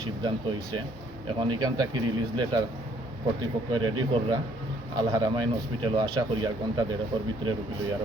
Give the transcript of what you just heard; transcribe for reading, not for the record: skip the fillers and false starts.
সিদ্ধান্ত হয়েছে। এখন এখান থেকে রিলিজ লেটার কর্তৃপক্ষ রেডি কররা আল হারামাইন হসপিটালও আশা করি আর ঘন্টা দেড়েকের ভিতরে রুগী লইয়া।